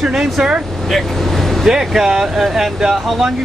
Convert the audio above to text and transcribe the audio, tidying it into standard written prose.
Your name, sir? Dick. Dick, and how long you